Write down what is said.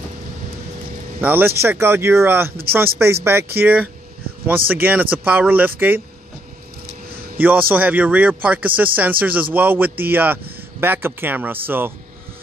Now let's check out your the trunk space back here. Once again, it's a power liftgate. You also have your rear park assist sensors as well with the backup camera. So